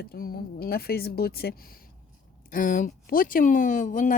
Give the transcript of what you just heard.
На Фейсбуці. Потім вона.